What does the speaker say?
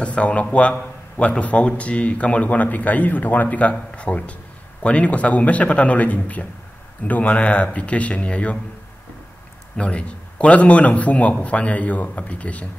Sasa unakuwa wa tofauti. Kama ulikuwa unapika hivi, utakuwa unapika tofauti. Kwa nini? Kwa sababu umeshapata knowledge mpya. Ndio maana ya application ya hiyo knowledge. Kwa lazima uwe na mfumo wa kufanya hiyo application.